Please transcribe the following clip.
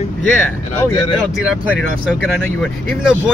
Yeah. Oh yeah. No, dude, I played it off so good. I know you would. Even though